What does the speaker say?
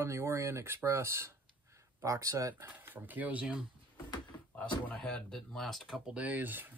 On the Orient Express box set from Chaosium. Last one I had didn't last a couple days.